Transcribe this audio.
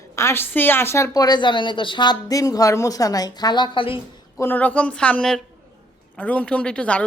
আসছি, আসার পরে জানেন তো 7 দিন ঘর মোছা নাই, খালা খালি কোনো রকম সামনের রুম টুমটা একটু ঝাড়ু।